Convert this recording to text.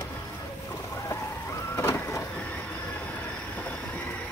(no speech)